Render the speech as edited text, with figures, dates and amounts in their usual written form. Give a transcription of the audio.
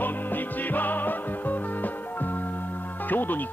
郷土に。